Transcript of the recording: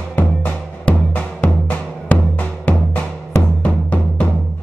(no speech)